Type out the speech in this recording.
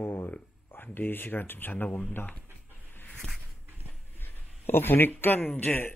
한 4시간쯤 잤나 봅니다. 보니까 이제.